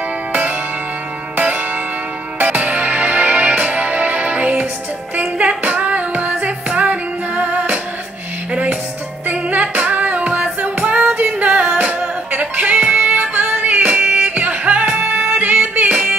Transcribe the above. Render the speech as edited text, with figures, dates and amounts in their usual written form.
I used to think that I wasn't fine enough, and I used to think that I wasn't wild enough, and I can't believe you're hurting me.